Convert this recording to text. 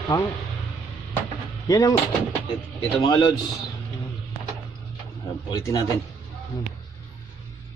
Ah. Yan ang Ito mga lods. Ulitin natin.